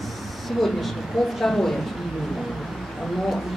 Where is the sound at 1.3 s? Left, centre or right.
Centre.